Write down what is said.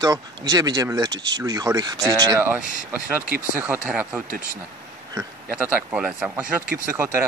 To gdzie będziemy leczyć ludzi chorych psychicznie? Ośrodki psychoterapeutyczne. Ja to tak polecam. Ośrodki psychoterapeutyczne.